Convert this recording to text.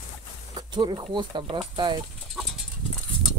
Который хвост обрастает.